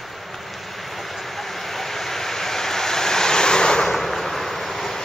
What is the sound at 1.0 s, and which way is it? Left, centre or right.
Vehicle, centre.